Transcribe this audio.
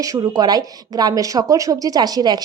শুরু করায় গ্রামের সকল সবজি চাষিরা।